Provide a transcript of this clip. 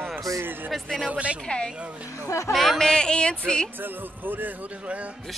Crazy. Christina with a K. Main man ENT. Tell who this right here? This